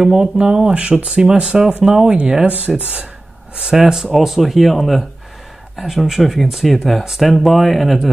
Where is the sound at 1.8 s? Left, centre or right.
Centre.